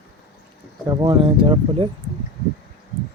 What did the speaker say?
যাব না, যার ফলে।